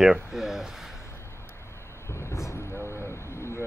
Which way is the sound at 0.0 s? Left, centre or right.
Centre.